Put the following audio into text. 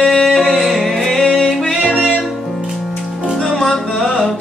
Within the month of